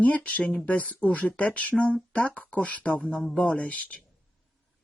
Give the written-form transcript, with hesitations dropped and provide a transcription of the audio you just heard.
Nie czyń bezużyteczną tak kosztowną boleść.